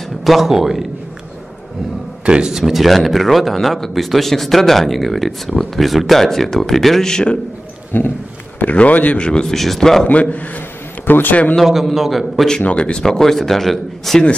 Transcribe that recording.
Плохой. То есть материальная природа, она как бы источник страданий, говорится. Вот в результате этого прибежища в природе, в живых существах мы получаем много-много, очень много беспокойства, даже сильных.